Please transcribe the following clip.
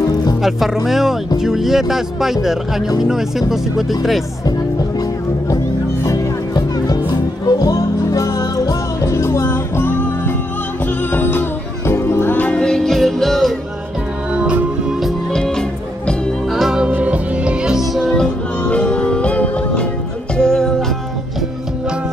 Alfa Romeo Giulietta Spider, año 1953.